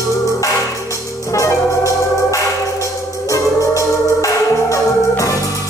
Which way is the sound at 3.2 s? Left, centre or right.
Left.